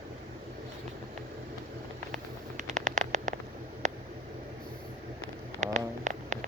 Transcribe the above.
아.